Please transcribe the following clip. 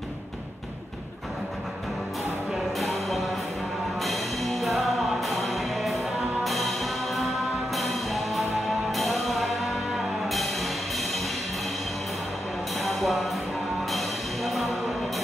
I just can't work it out. So I find it out and I can get away. I just can't work it out. The problem with the